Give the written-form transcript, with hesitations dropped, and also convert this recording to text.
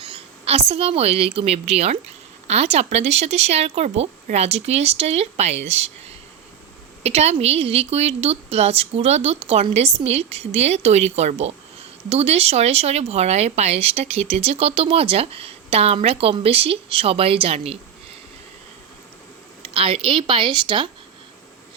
আসসালামু আলাইকুম এভরিওয়ান, আজ আপনাদের সাথে শেয়ার করব রাজকীয় স্টাইলের পায়েস। এটা আমি লিকুইড দুধ প্লাস গুঁড়া দুধ কনডেন্স মিল্ক দিয়ে তৈরি করব। দুধের সরে সরে ভরায় পায়েসটা খেতে যে কত মজা তা আমরা কম বেশি সবাই জানি। আর এই পায়েসটা